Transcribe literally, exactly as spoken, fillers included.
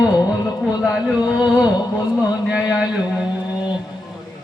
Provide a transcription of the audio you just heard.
બોલ આલ્યો, બોલનો ન્યાય આલ્યો.